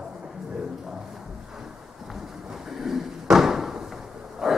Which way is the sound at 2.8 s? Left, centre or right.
Centre.